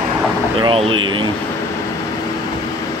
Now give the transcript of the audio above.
They're all leaving.